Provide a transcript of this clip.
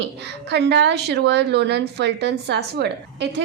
खंडाळा, शिरवळ, लोणंद, फलटण, सासवड येथे.